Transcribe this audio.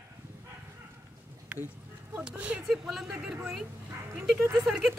పొద్దున్న లేచి పొలం దగ్గరికి పోయి ఇంటికి వచ్చేసరికి.